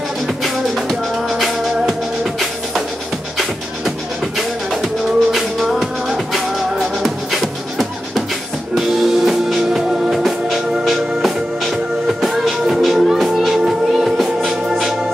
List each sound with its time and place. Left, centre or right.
0.4 s music: centre
4.4 s music: centre